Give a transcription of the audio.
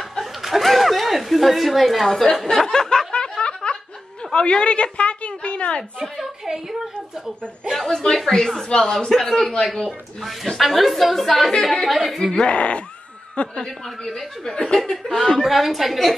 I feel bad because it's too late now. It's over. Oh, you're going to get packing peanuts. It's okay. You don't have to open it. That was my phrase as well. I was kind of being like, well, I'm just so saucy. I'm like, I didn't want to be a bitch about it. We're having technical